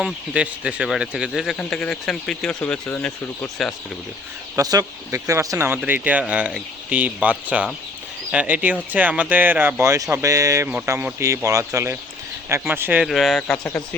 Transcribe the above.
দেশ দেশের বাইরে থেকে যে যেখান থেকে দেখছেন প্রীতি ও শুভেচ্ছা জানিয়ে শুরু করছে আজকের ভিডিও। দর্শক দেখতে পাচ্ছেন আমাদের এটা একটি বাচ্চা। এটি হচ্ছে আমাদের বয়স হবে মোটামুটি বলা চলে এক মাসের কাছাকাছি।